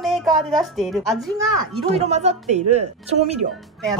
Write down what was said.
メーカーで出している味がいろいろ混ざっている調味料。